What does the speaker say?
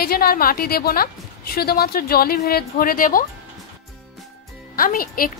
এই জন্য আর মাটি দেব না, শুধুমাত্র জলই ভরে দেব। আমি একটু।